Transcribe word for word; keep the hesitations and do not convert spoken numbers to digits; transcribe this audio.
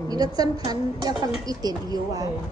你的蒸盘要放一点油啊。